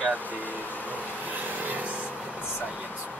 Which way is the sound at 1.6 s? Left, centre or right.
Right.